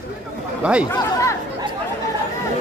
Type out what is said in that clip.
ल है।